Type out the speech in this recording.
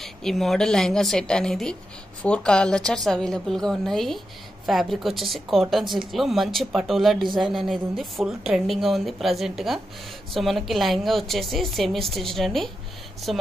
ఈ model lehenga set అనేది 4 colour charts అవైలబుల్గా ఉన్నాయి. ఫ్యాబ్రిక్ వచ్చేసి కాటన్ సిల్క్లో మంచి పటోలా డిజైన్ అనేది ఉంది. ఫుల్ ట్రెండింగ్గా ఉంది ప్రజెంట్గా. సో మనకి లెహంగా వచ్చేసి సెమీ స్టిచ్డ్ అండి. సో.